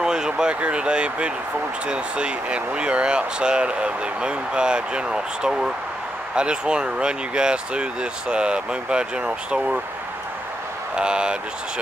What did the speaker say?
Weasel back here today in Pigeon Forge, Tennessee, and we are outside of the Moonpie General Store. I just wanted to run you guys through this Moonpie General Store just to show